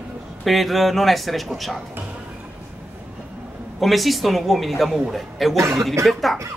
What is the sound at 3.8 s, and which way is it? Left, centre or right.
A woman's voice, centre.